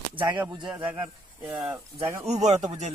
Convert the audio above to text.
জায়গা বুঝে, জায়গার উর্বরতা বুঝে।